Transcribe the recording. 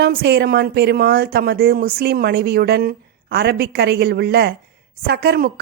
சேரமான் பெருமாள் தமது முஸ்லிம் மனைவியுடன் அரபிக்கரையில் உள்ள சகர்.